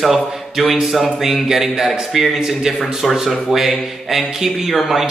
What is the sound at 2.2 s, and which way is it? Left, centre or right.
A man's voice, centre.